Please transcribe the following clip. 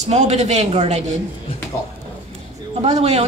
Small bit of Vanguard I did. Oh, by the way, I